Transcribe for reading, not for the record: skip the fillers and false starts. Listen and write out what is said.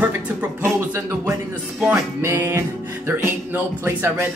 Perfect to propose and the wedding to spark, man. There ain't no place I'd rather.